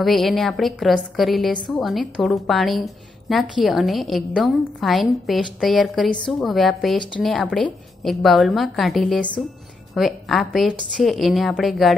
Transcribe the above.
હવે એને આપણે ક્રશ કરી લેશું અને થોડું પાણી નાખી અને એકદમ ફાઇન પેસ્ટ તૈયાર કરીશું. હવે આ પેસ્ટને આપણે એક બાઉલમાં કાઢી લેશું. હવે આ પેસ્ટ છે એને આપણે ગાળા.